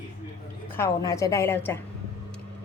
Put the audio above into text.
ข้าวน่าจะได้แล้วจ้ะ